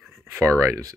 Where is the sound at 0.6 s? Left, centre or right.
Right.